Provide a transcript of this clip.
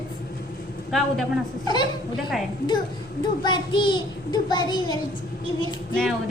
का उद्या पण असंच? उद्या काय? दुपारी. नाही, उद्या.